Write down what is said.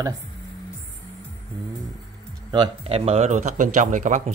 Này. Rồi em mở đồ thắt bên trong để các bác cùng.